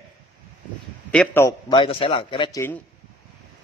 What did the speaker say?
Tiếp tục đây nó sẽ là cái bét 9.